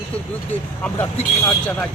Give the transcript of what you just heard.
বিরুদ্ধে আমরা ধিক্কার জানাই।